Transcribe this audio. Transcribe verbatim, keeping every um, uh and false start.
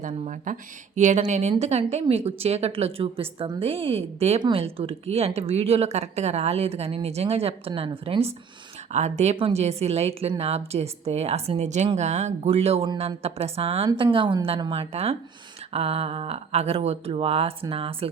అనమాట. ఈడ నేను ఎందుకంటే మీకు చీకట్లో చూపిస్తుంది దీపం వెలుతురికి, అంటే వీడియోలో కరెక్ట్గా రాలేదు కానీ నిజంగా చెప్తున్నాను ఫ్రెండ్స్, ఆ దీపం చేసి లైట్లన్నీ ఆఫ్ చేస్తే అసలు నిజంగా గుళ్ళో ఉన్నంత ప్రశాంతంగా ఉందన్నమాట. అగరవత్తులు వాసన అసలు.